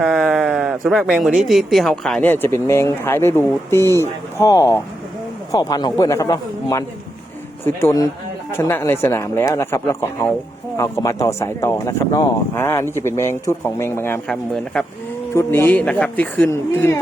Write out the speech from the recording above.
ส่วนมากแมงหมู่นี้ตี้เฮาขายเนี่ยจะเป๋นแมงท้ายฤดูตี้พ่อพันธุ์ของเปิ้นนะครับเนาะ มันคือจนชนะในสนามแล้วนะครับ แล้วก็เฮาก็มาต่อสายต่อนะครับเนาะ นี่จะเป๋นแมงชุดของแมงบ่างามคามเมินนะครับ ชุดนี้นะครับตี้ขึ้น